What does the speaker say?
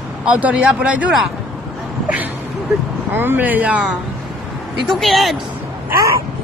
Autoridad pura y dura. Hombre, ya. ¿Y tú qué eres? ¿Eh?